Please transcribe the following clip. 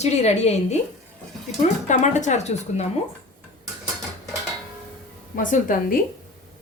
Khichdi ready అయింది. ఇప్పుడు టమాటా చారు చూసుకుందాము. మసులుతుంది.